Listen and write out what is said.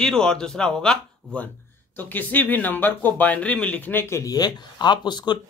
0 और दूसरा होगा 1। तो किसी भी नंबर को बाइनरी में लिखने के लिए आप उसको